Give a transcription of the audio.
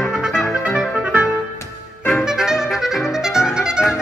(no speech)